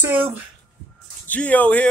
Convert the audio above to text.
YouTube, Geo here.